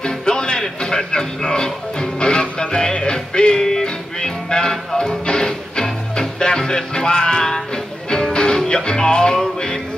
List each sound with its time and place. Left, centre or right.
0.0 s music: left